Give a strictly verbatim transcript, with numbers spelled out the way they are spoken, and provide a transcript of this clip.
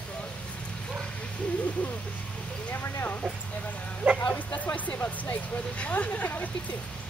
You never know. Never know. I always, that's why I say about snakes, where there's one, there can always be two.